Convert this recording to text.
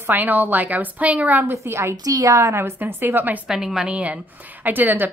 Final, like I was playing around with the idea and I was going to save up my spending money, and I did end up